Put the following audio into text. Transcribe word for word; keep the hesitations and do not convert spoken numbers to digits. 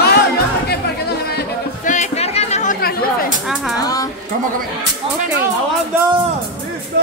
Se descargan las otras luces. Ajá. ¿Cómo que? Ok. ¡La banda! ¡Listo!